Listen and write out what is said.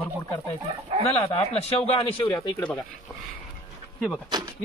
भरपूर करता येते. झाला आता आपला शेवगा आणि शेवरी. आता इकडे बघा, हे बघा.